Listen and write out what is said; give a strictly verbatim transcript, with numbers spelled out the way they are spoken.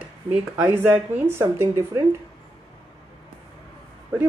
Make eyes at means something different. But you